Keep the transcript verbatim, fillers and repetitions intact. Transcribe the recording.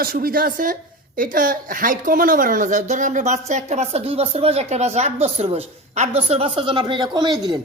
সুবিধা আছে, এটা হাইট কমানো বাড়ানো যায়। ধরেন আপনার বাচ্চা, একটা বাচ্চা দুই বছর বয়স, একটা বাচ্চা আট বছর বয়স। আট বছর বাচ্চার জন্য আপনি এটা কমিয়ে দিলেন।